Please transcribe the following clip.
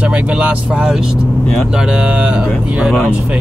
Zeg maar, ik ben laatst verhuisd naar de hier in Amstelveen.